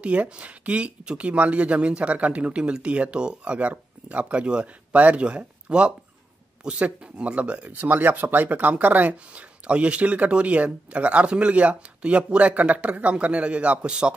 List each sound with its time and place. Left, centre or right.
0.0 s speech: right
3.5 s speech: right